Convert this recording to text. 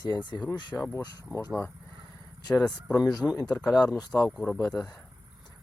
Сіянці груші, або ж можна через проміжну інтеркалярну ставку робити.